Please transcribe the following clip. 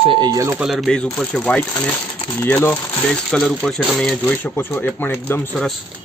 એ yellow colour base ઉપર છે, white અને yellow base colour ઉપર છે. તમે અહીંયા જોઈ શકો છો, એ પણ એકદમ સરસ.